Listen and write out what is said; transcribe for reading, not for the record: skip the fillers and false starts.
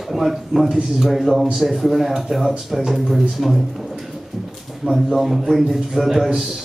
My piece is very long, so if we run out, I'll expose everybody to my long-winded, verbose.